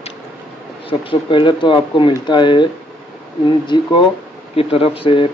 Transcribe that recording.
सबसे पहले तो आपको मिलता है इंजीको की तरफ से।